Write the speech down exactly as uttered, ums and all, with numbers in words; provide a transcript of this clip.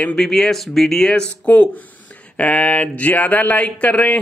M B B S B D S को ज़्यादा like कर रहे।